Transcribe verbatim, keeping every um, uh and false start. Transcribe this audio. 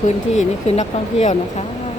พื้นที่นี่คือนักท่องเที่ยวนะคะ